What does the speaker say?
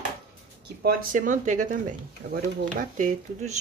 Que pode ser manteiga também. Agora eu vou bater tudo junto.